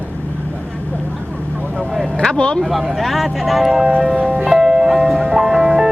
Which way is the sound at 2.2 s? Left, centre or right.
Left.